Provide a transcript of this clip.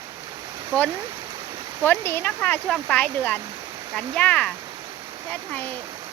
ฝนดีนะคะ ช่วงปลายเดือนกันยา เฮ็ดให้